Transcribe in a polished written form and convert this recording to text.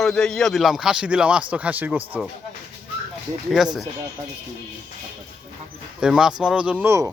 ওই যে ইয়ে দিলাম, খাসি দিলাম, আস্ত খাসির গোস্ত, ঠিক আছে? এই মাছ মারার জন্য।